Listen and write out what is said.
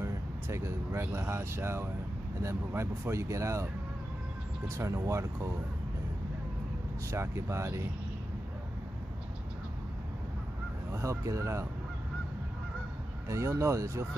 Take a regular hot shower, and then right before you get out, you can turn the water cold and shock your body. It'll help get it out. And you'll notice, you'll feel.